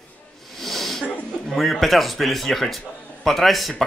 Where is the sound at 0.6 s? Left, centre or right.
Centre.